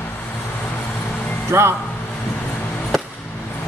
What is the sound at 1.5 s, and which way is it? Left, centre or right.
Speech, right.